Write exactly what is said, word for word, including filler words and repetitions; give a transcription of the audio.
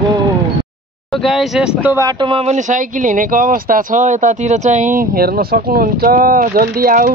Guys, यस्तो बाटोमा पनि साइकल हिँडेको अवस्था छ यतातिर चाहिँ, हेर्न सक्नुहुन्छ। जल्दी आऊ।